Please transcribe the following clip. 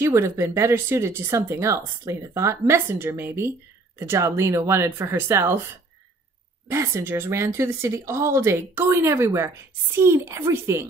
She would have been better suited to something else, Lena thought. Messenger, maybe. The job Lena wanted for herself. Messengers ran through the city all day, going everywhere, seeing everything.